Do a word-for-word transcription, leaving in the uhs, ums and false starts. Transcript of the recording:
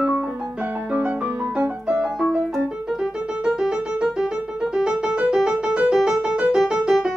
(no speech)